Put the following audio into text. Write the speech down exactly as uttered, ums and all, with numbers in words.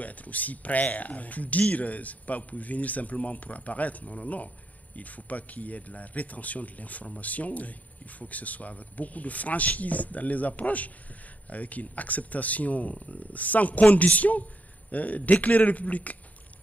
Être aussi prêt à tout dire, c'est pas pour venir simplement pour apparaître. Non, non, non. Il ne faut pas qu'il y ait de la rétention de l'information. Oui. Il faut que ce soit avec beaucoup de franchise dans les approches, avec une acceptation sans condition euh, d'éclairer le public.